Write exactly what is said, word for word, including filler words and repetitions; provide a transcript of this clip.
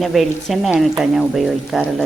പിന്നെ വെളിച്ചെണ്ണയാണ് കേട്ടോ ഞാൻ ഉപയോഗിക്കാറുള്ളത്.